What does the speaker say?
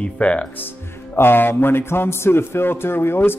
Facts. When it comes to the filter, we always